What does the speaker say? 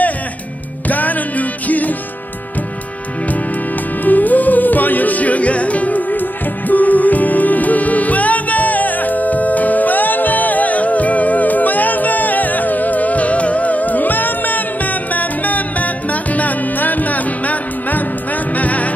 Got a new kiss for your sugar. Baby, baby, baby. My, my, my, my, my, my, my, my, my, my, my, my, my.